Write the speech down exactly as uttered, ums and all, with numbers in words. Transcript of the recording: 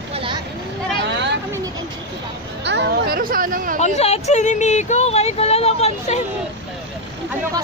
Wala. Pero hindi na kami nag-enjoy sila. Ah, pero sana nga. Ang sexy ni Miko, kaya ko lang napansin. Ano?